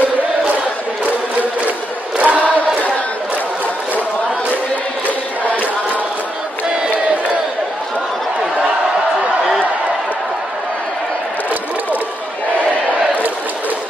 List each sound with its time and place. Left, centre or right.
2.1 s chant: right
5.0 s chant: left